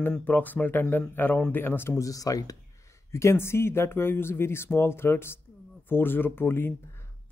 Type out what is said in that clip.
Proximal tendon around the anastomosis site. You can see that we are using very small threads, 40 Prolene.